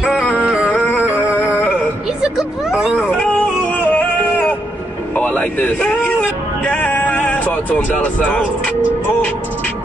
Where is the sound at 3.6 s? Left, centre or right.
Left.